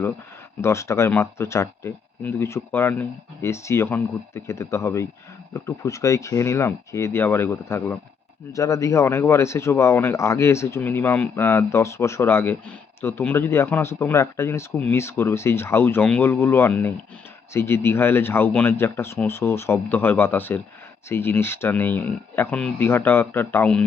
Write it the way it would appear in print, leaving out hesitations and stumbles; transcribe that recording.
10 টাকায় মাত্র 4টে, কিন্তু কিছু করার নেই, এসছি যখন ঘুরতে খেতে তো হবেই। একটু ফুচকাই খেয়ে নিলাম, খেয়ে দিয়ে আবার এগোতে থাকলাম। যারা দীঘা অনেকবার এসেছো বা অনেক আগে এসেছো, মিনিমাম 10 বছর আগে, তো তোমরা যদি এখন আসো তোমরা একটা জিনিস খুব মিস করবে, সেই ঝাউ জঙ্গলগুলো আর নেই। সেই যে দীঘা এলে ঝাউবনের যে একটা শোঁ শোঁ শব্দ হয় বাতাসের, সেই জিনিসটা নেই। এখন দীঘাটা একটা টাউন।